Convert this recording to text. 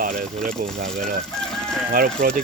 တယ်ဆိုတဲ့ပုံစံပဲတော့ငါတို့ project.